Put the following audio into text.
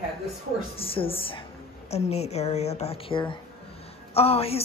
This is a neat area back here. Oh, he's